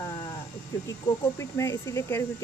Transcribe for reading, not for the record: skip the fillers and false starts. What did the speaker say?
क्योंकि कोकोपीट मैं इसीलिए कह रही हूँ।